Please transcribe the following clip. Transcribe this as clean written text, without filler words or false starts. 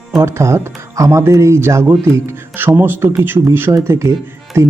অর্থাৎ আমাদের এই জাগতিক সমস্ত কিছু বিষয় থেকে তিনি।